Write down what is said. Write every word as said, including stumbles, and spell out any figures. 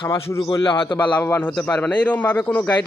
খামার শুরু করলে হয়তো বা লাভবান হতে পারবে না, এরকমভাবে কোনো গাইড।